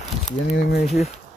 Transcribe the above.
See anything right here?